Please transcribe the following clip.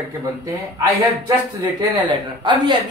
के बनते हैं। I have just written a letter, अभी अभी।